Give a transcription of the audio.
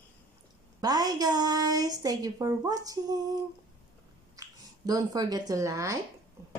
Bye guys! Thank you for watching. Don't forget to like,